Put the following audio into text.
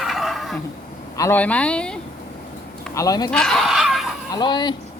อร่อยไหม อร่อยไหมครับ อร่อย